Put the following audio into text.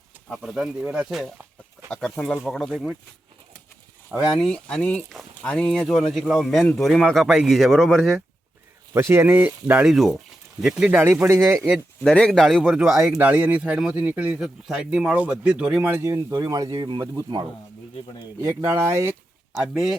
આ પ્રધાન દિવેલા છે. આ કરશનલાલ, પકડો તો એક મિનિટ. હવે આની અહીંયા જો નજીક લાવો, મેન ધોરીમાળ કપાઈ ગઈ છે, બરોબર છે? પછી એની ડાળી જુઓ, જેટલી ડાળી પડી છે એ દરેક ડાળી ઉપર જો આ એક ડાળી એની સાઈડમાંથી નીકળેલી છે, સાઈડની માળો બધી ધોરીમાળ જેવી ને ધોરીમાળ જેવી મજબૂત માળો. એક ડાળા, આ એક, આ બે.